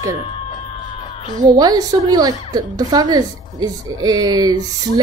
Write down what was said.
Get it. Well, why is so many like the fountain is.